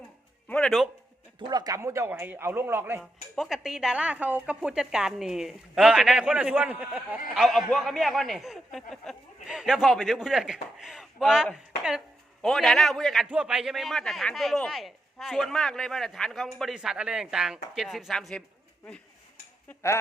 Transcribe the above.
มรดกธุรกรรมหมู่เจ้าให้เอาลงล็อกเลย ปกติดาราเขากับผู้จัดการนี่ เอออันนั้นคนละส่วน เอาผัวกับเมียก่อนนี่เดี๋ยวพอไปถึงผู้จัดการ ว่าก็ โอ้ดาราผู้จัดการทั่วไปใช่ไหมมาตรฐานทั่วโลก ใช่ใช่ ส่วนมากเลยมาตรฐานของบริษัทอะไรต่างๆ 70 30